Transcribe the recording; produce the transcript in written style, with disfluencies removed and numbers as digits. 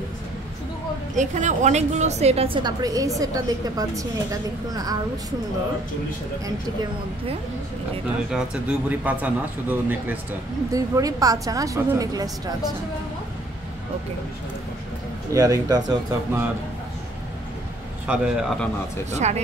এখানে অনেকগুলো সেট আছে। তারপরে এই সেটটা দেখতে পাচ্ছেন, এটা দেখুন আরো সুন্দর অ্যান্টিকের মধ্যে। আপনার এটা হচ্ছে 2 ভরি 5 আনা শুধু নেকলেসটা। 2 ভরি 5 আনা শুধু নেকলেসটা। আচ্ছা, ওকে। ইয়ারিংটা আছে হচ্ছে আপনার 8.5 আনা আছে এটা।